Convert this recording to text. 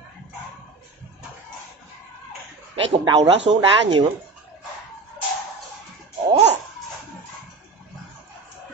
Mấy cục đầu đó xuống đá nhiều lắm. Ủa.